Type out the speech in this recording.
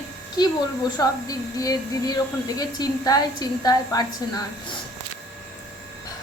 কি বলবো, সব দিক দিয়ে দিদির ওখান থেকে চিন্তায় চিন্তায় পারছে না।